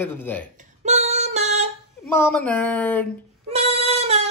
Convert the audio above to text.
Of the day. Mama. Mama nerd. Mama.